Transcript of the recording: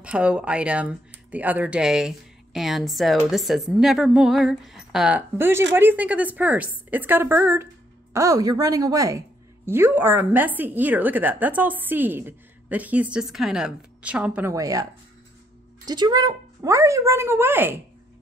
Poe item the other day. And so this says Nevermore. Boujii, what do you think of this purse? It's got a bird. Oh, you're running away. You are a messy eater. Look at that. That's all seed that he's just kind of chomping away at. Did you run? Why are you running away?